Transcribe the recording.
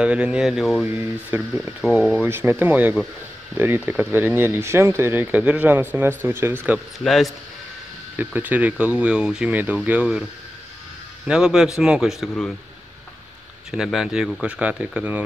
Velenėlį jau to išmetimo jeigu daryt, tai kad velenėlį išimt, tai reikia diržą nusimest, jau čia viską pasileist. Taip kad čia reikalų jau žymiai daugiau ir nelabai apsimoka iš tikrųjų. Čia nebent jeigu kažką tai kada nors.